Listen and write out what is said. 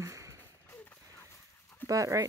But right